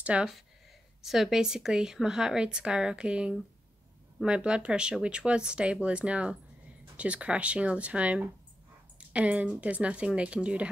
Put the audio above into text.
Stuff. So basically, my heart rate's skyrocketing, my blood pressure, which was stable, is now just crashing all the time, and there's nothing they can do to help.